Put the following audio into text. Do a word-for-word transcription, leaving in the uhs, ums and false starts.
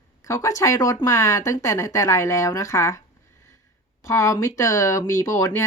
เขาก็ใช้รถมาตั้งแต่ไหนแต่ไรแล้วนะคะ พอมิสเตอร์มีโบ๊ทเนี่ย